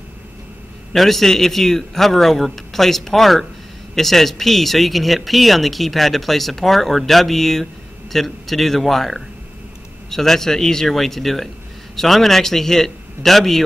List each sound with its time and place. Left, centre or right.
0.9 s a man's voice: centre